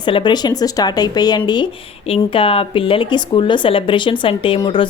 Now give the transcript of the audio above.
Celebrations start అయిపోయాయండి. ఇంకా పిల్లలకి స్కూల్లో సెలబ్రేషన్స్ అంటే 3 రోజుల.